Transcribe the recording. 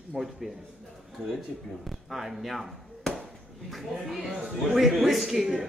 Моето пиене. Къде ти е пиенето? А, нямам. Уиски!